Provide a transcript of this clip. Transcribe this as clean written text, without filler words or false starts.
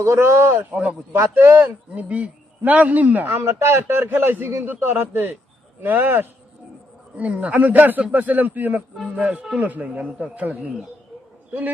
বাতেন। নিবি? না, নিম না। আমরা টায়ার টায়ার খেলাইছি কিন্তু তোর হাতে নেস। নিম না। আমি গাছ পাশলাম, তুই আমাকে তুলস নাই, আমি তো খেলা নিম না। তুলি।